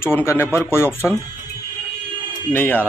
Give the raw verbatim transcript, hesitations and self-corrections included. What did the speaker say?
On करने पर कोई ऑप्शन नहीं आ रहा।